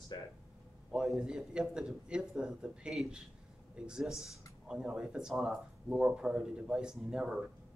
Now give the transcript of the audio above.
Instead. Well, if the page exists on, you know, if it's on a lower priority device and you never